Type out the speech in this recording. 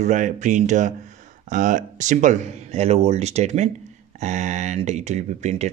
Print a simple hello world statement, and it will be printed.